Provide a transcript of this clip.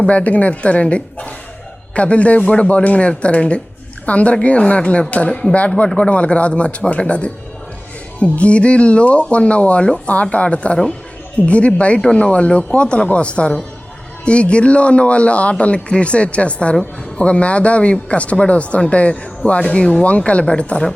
Batting నేర్పుతారండి, Kapil Dev కూడా bowling నేర్పుతారండి, అందరికీ అన్నట్లు నేర్పుతారు. బ్యాట్ పట్టుకోవడం వాళ్ళకి రాదు, మర్చిపోకండి. అది గిరిలో ఉన్న వాళ్ళు ఆట ఆడతారు, గిరి బయట ఉన్న వాళ్ళు కోతలకు వస్తారు. ఈ గిరిలో ఉన్న వాళ్ళు ఆటల్ని క్రిటిసైజ్ చేస్తారు. ఒక మేధావి కష్టపడి వస్తుంటే వాడికి వంకలు పెడతారు.